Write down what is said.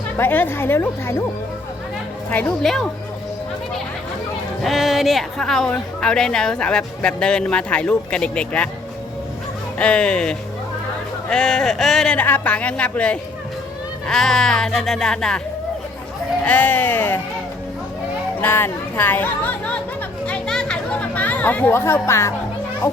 ไปเออถ่ายเร็วลูกถ่ายรูป ถ่ายรูปเร็ว เออเนี่ยเขาเอาไดโนเสาร์แบบเดินมาถ่ายรูปกับเด็กๆแล้ว เออ เออเออนั่นน่ะอาปากงับๆเลย นั่นนั่นนั่นน่ะ เออ นั่นถ่าย เอาหัวเข้าปากเอา